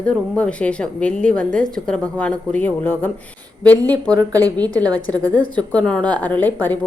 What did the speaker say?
ரொம்ப விசேஷம். வெள்ளி வந்து சுக்கிர பகவானுக்குரிய உலோகம். வெள்ளி பொருட்களை வீட்டில் வச்சிருக்கிறது சுக்கிரனோட அருளை.